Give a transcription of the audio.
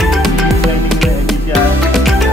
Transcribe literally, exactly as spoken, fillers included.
Lining na siya.